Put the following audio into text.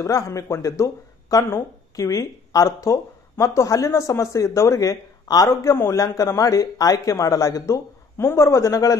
ಶಿಬಿರ ಹಮ್ಮಿಕೊಂಡಿದ್ದು, ಕಣ್ಣು, ಕಿವಿ, ಆರ್ಥೋ ಮತ್ತು ಹಲ್ಲಿನ ಸಮಸ್ಯೆ ಇದ್ದವರಿಗೆ ಆರೋಗ್ಯ ಮೌಲ್ಯಾಂಕನ ಮಾಡಿ ಆಯ್ಕೆ ಮಾಡಲಾಗಿದ್ದು, ಮುಂಬರುವ ದಿನಗಳಲ್ಲಿ.